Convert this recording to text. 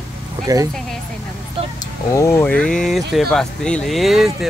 Ok. Entonces ese me gustó. Oh, este pastel, este.